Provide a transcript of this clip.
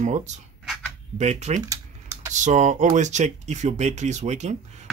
Remote battery. So always check if your battery is working.